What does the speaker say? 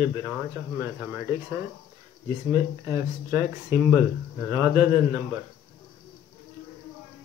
Branch of mathematics है जिसमें abstract symbol rather than number।